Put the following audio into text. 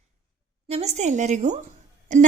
ನಮಸ್ತೆ ಎಲ್ಲರಿಗೂ.